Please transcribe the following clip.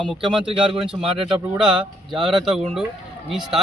ముఖ్యమంత్రి గారి గురించి మాట్లాడేటప్పుడు కూడా జాగ్రత్తగా ఉండు. నీ స్థాయి.